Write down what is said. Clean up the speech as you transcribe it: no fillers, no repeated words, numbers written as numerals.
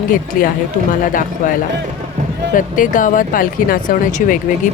घेतली आहे तुम्हाला दाखवायला. प्रत्येक गावात पालखी नाचवण्याची वेगवेगळी.